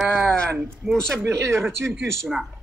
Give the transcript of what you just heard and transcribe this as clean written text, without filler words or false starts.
Muuse Biixi iyo rajiimkiisuna.